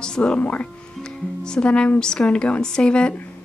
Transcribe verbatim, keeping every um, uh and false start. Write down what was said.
Just a little more. So then I'm just going to go and save it.